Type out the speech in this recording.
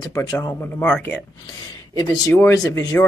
To put your home on the market. If it's yours, if it's your